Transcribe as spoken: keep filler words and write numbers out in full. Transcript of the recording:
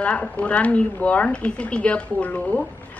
Ukuran newborn isi tiga puluh.